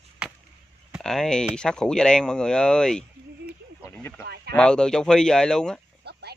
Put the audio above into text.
Đây, sát thủ da đen mọi người ơi. Mời từ châu Phi về luôn á.